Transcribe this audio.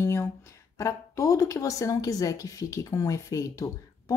Para tudo que você não quiser que fique com um efeito.